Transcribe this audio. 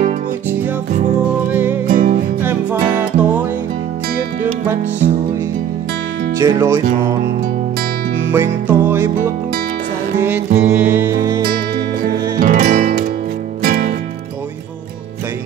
Chia phôi em và tôi thiên đường mất rồi, trên lối mòn mình tôi bước ra lê thế. Tôi vô tình.